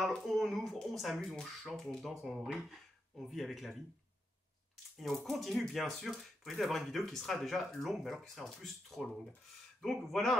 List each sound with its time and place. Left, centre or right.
0.0 s speech: centre
4.9 s speech: centre